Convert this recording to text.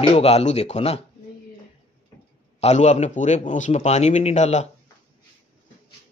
होगा। आलू देखो ना, आलू आपने पूरे उसमें पानी भी नहीं डाला।